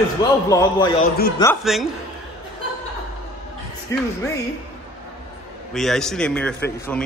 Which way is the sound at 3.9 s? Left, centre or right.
Centre.